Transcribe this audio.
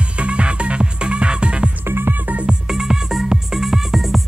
(no speech)